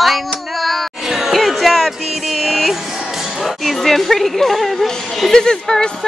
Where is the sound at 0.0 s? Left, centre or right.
Centre.